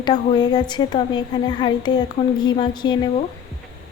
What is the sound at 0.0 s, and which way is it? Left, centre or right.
A woman's voice, centre.